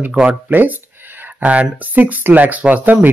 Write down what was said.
Got placed and 6 lakhs was the